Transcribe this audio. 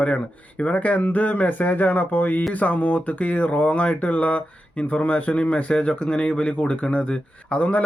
ഇവനൊക്കെ എന്ത് മെസ്സേജാണ് അപ്പോൾ ഈ സമൂഹത്തേക്ക് ഈ റോങ് ആയിട്ടുള്ള ഇൻഫർമേഷനും മെസ്സേജൊക്കെ ഇങ്ങനെ ഇവര് കൊടുക്കുന്നത്? അതൊന്നല്ല.